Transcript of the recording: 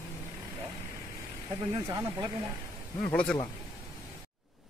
சாணம் பொழைப்போமா? பொழைச்சிடலாம்.